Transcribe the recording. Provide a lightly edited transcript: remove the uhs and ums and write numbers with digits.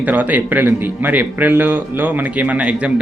తర్వాత ఏప్రిల్ ఉంది. మరి ఏప్రిల్లో మనకి ఏమన్నా ఎగ్జామ్